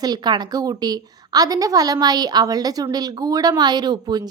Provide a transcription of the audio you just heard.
കണക്ക് കൂട്ടി. അതിന്റെ ഫലമായി അവളുടെ ചുണ്ടിൽ ഗൂഢമായൊരു പുഞ്ചിരി.